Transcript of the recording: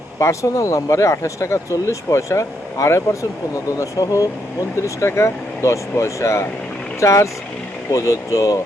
Personal নাম্বারে 28 টাকা 40 পয়সা, 2.5% প্রণোদনা সহ 29 টাকা 10 পয়সা। চার্জ প্রযোজ্য।